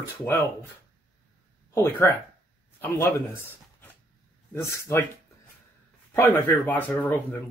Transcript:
12. Holy crap. I'm loving this. This is like probably my favorite box I've ever opened in